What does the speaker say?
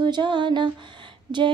Sujana. Jai.